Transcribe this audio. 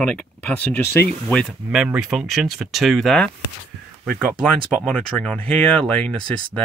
Passenger seat with memory functions for two there. We've got blind spot monitoring on here, lane assist there.